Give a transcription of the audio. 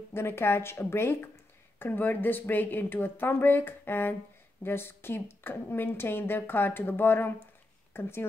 Gonna catch a break, convert this break into a thumb break, and just maintain the card to the bottom, conceal.